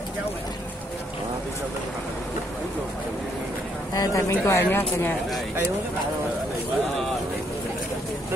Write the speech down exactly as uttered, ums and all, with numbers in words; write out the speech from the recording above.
Đây, thầy Minh Tuệ nha cả nhà.